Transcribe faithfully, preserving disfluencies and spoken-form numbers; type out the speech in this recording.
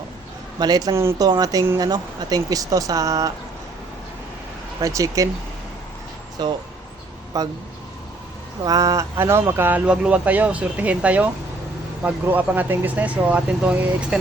Maliit lang to ang ating ano, ating pwesto sa fried chicken. So pag ma, ano, makaluwag-luwag tayo, surtihin tayo, mag-grow up ang ating business. So atin tong i-extend.